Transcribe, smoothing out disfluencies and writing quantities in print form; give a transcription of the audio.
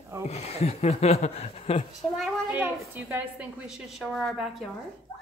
Okay. She might want to go. Hey, do you guys think we should show her our backyard?